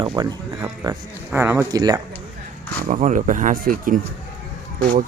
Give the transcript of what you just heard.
ดอกบัดนี้นะครับก็พาเรามากินแล้ว บางคนก็ไปหาซื้อกิน ผู้บ่